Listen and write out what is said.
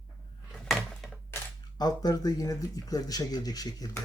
Altları da yine ipler dışa gelecek şekilde.